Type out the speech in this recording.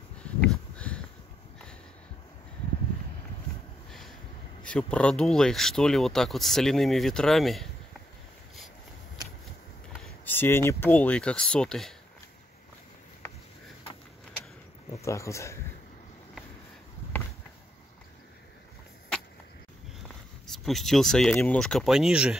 Все продуло их, что ли, вот так вот соляными ветрами. Все они полые, как соты. Вот так вот. Спустился я немножко пониже.